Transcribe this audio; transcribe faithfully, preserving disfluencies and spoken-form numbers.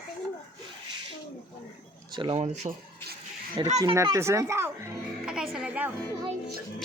চলো আমাদের সব এটা কিন্নার স্টেশন। যাও কাকাই, চলে যাও।